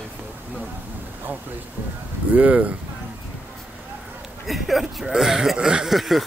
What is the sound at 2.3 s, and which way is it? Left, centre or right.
Speech, right.